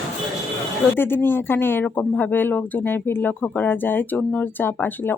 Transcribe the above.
প্রতিদিনই এখানে এরকমভাবে লোকজনের ভিড় লক্ষ্য করা যায়। চুন্নুর চাপ আসলে।